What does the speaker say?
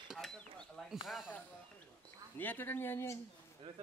নিয়ে তো এটা নিয়ে নিয়ে।